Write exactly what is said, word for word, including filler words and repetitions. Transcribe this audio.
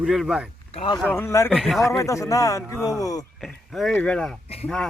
দূরের ভাই। কাজ যখন লার করতে খাবার পাইতাছে না, কি বলবো? এই বেড়া না।